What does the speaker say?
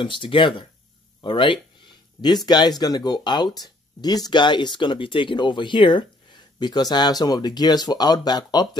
Together. All right, this guy is gonna go out. This guy is gonna be taken over here because I have some of the gears for Outback up